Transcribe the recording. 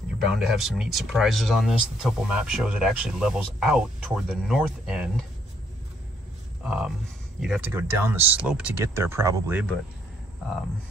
You're bound to have some neat surprises on this. The topo map shows it actually levels out toward the north end. You'd have to go down the slope to get there probably, but